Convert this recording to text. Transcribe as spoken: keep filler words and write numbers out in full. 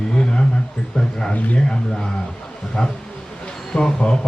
นี้นะมันเป็นการเลี้ยงอำลานะครับ ก็ขอ